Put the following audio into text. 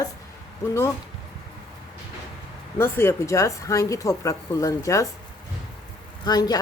Bunu nasıl yapacağız? Hangi toprak kullanacağız? Hangi